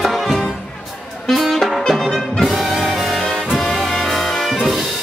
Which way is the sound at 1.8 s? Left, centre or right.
Centre.